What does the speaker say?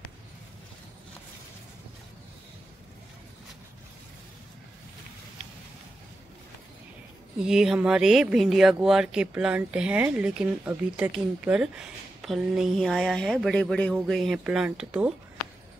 ये हमारे भिंडिया ग्वार के प्लांट हैं, लेकिन अभी तक इन पर फल नहीं आया है। बड़े बड़े हो गए हैं प्लांट तो।